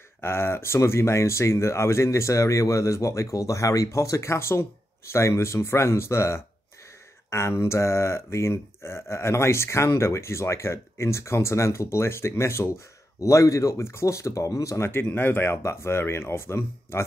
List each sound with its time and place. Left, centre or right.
0.2 s speech: left
13.2 s speech: left
15.0 s speech: left